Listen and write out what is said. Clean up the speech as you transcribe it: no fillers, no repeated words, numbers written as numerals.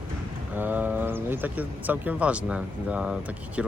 No i takie całkiem ważne dla takich kierunków.